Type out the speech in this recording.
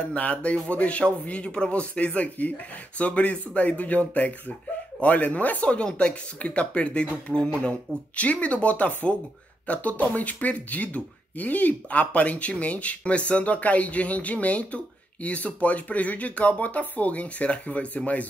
Nada, e eu vou deixar o vídeo para vocês aqui sobre isso daí do John Textor. Olha, não é só o John Textor que tá perdendo o plumo, não. O time do Botafogo tá totalmente perdido e, aparentemente, começando a cair de rendimento, e isso pode prejudicar o Botafogo, hein? Será que vai ser mais